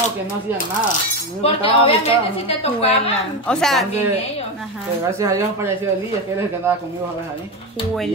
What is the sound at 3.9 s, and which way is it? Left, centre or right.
Cutlery, left.